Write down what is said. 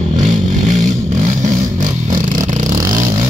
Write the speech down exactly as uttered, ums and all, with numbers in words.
(no speech)